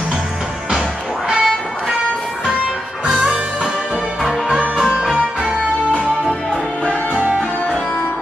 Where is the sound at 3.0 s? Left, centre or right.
Right.